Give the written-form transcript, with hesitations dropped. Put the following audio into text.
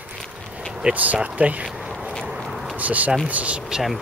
It's Saturday. It's the 7th of September.